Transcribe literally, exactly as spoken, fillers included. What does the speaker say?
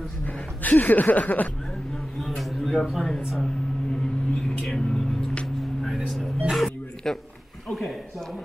No, no, you got plenty of time. You the camera. All right, that's enough. You ready? Yep. Okay, so.